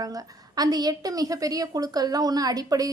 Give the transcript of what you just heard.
அந்த 8 மிகப்பெரிய குழுக்கள்லாம் ஒன்று அடிப்படை.